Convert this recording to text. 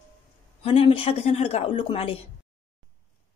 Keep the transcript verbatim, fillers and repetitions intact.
وهنعمل حاجة تانية هرجع أقول لكم عليها.